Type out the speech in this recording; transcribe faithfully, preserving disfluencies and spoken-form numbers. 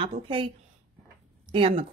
Applique and the